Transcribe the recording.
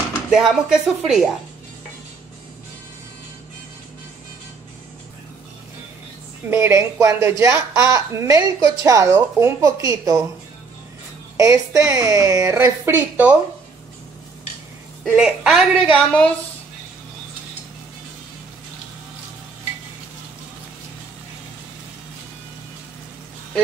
Dejamos que sofría. Miren, cuando ya ha melcochado un poquito este refrito, le agregamos